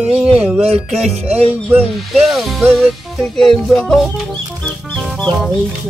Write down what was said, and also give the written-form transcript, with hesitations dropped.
Ini, welcome ay bangka, balik sa kay baho. Balik.